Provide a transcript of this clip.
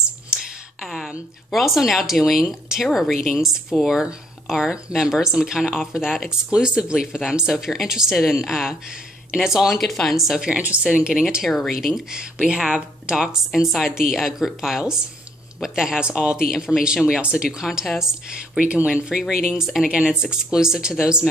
We're also now doing tarot readings for our members, and we kind of offer that exclusively for them. So if you're interested in, and it's all in good fun, so if you're interested in getting a tarot reading, we have docs inside the group files that has all the information. We also do contests where you can win free readings, and again, it's exclusive to those